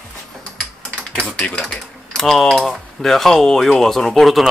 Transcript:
削っていくだけ。ああ、で刃を要はそのボルトの